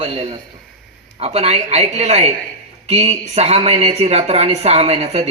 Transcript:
बनलेला नसतो. आपण ऐकलेलं आहे की 6 महिन्याची रात्र आणि 6 महिन्याचा दिवस.